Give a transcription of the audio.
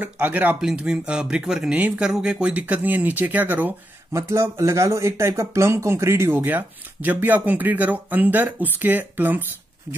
अगर आप plinth beam brick work नहीं करोगे कोई दिक्कत नहीं है, नीचे क्या करो, मतलब लगा लो एक टाइप का प्लम कंक्रीट ही हो गया। जब भी आप कंक्रीट करो अंदर उसके प्लम्स।